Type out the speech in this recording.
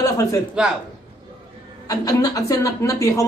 Lafal sër. Waaw. Ak seen natt yi xaw.